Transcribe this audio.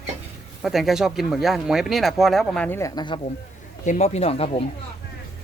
ป้าแตนแกชอบกินหมึกย่างหมวยนี่แหละพอแล้วประมาณนี้แหละนะครับผมเห็นบ่พี่น้องครับผม